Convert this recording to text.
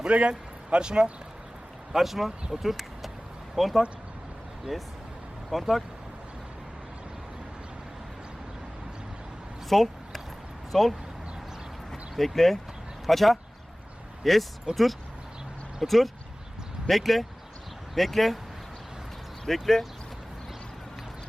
Buraya gel. Karşıma. Karşıma. Otur. Kontak. Yes. Kontak. Sol. Sol. Bekle. Paça. Yes. Otur. Otur. Bekle. Bekle. Bekle.